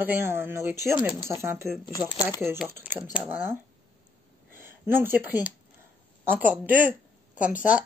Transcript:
Rayon nourriture, mais bon, ça fait un peu genre pack, genre truc comme ça, voilà. Donc j'ai pris encore deux comme ça.